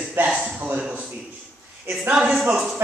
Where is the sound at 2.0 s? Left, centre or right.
Right.